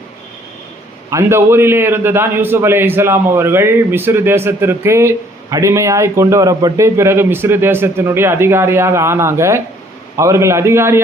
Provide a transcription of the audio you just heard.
அந்த ஊரிலே இருந்துதான் யூசுப் அலைஹிஸ்ஸலாம் அவர்கள் மிஸ்ர் தேசத்திற்கு அடிமையாய் கொண்டு வரப்பட்டு பிறகு மிஸ்ர் தேசத்தினுடைய அதிகாரியாக ஆனாங்க. அவர்கள் அதிகாரி.